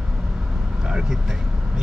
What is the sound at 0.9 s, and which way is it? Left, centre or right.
Speech, centre.